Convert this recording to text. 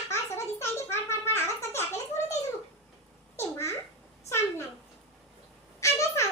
पाय सर्व दिसतंय, ते फाड फाड फाड आवाज करते, आपल्यालाच बोलत आहे जणू. तेव्हा श्याम म्हणाला, अगं.